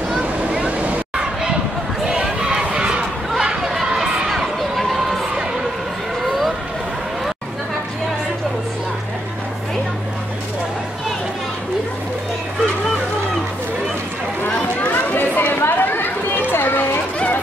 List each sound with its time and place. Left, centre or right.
0.2 s vehicle: right
2.0 s run: centre
3.3 s chatter: centre
4.4 s run: centre
14.9 s a sound: left